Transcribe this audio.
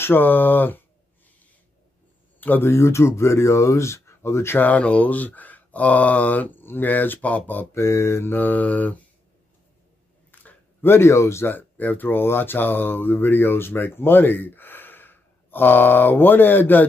Other YouTube videos, other channels, ads pop up in videos that, after all, that's how the videos make money. One ad that